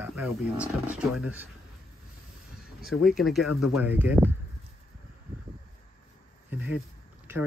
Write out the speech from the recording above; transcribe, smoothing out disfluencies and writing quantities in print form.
Albion's come to join us. So we're going to get underway again and carry.